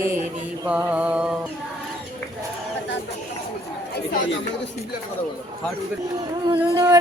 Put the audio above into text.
সুন্দর।